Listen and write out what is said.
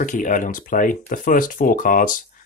Tricky early on to play. The first four cards.